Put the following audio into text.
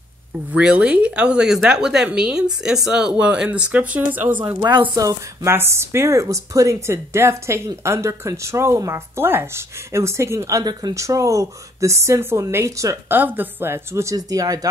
Really? I was like, is that what that means? And so, well, in the scriptures, I was like, wow. So my spirit was putting to death, taking under control my flesh. It was taking under control the sinful nature of the flesh, which is the